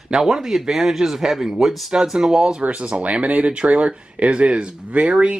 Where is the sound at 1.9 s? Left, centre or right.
Centre.